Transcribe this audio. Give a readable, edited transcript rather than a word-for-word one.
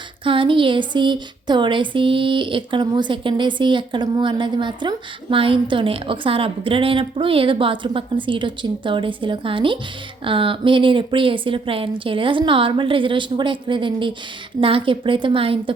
కానీ AC, third AC ఎక్కడము, second AC ఎక్కడము అన్నది మాత్రం మా ఆయనతోనే. ఒకసారి అప్గ్రేడ్ అయినప్పుడు ఏదో బాత్రూమ్ పక్కన సీట్ వచ్చింది థర్డ్ ఏసీలో. కానీ నేను ఎప్పుడు ఏసీలో ప్రయాణం చేయలేదు. అసలు నార్మల్ రిజర్వేషన్ కూడా ఎక్కలేదండి. నాకు ఎప్పుడైతే మా ఆయనతో.